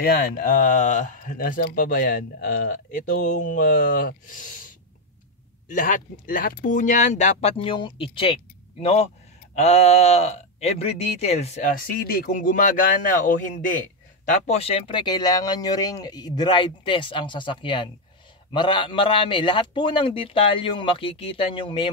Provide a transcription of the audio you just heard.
Ayan, nasan pa ba yan? Itong lahat po niyan dapat nyong i-check, no? Every details, CD kung gumagana o hindi. Tapos syempre kailangan nyo ring i-drive test ang sasakyan. Marami, lahat po ng detalyong makikita nyong may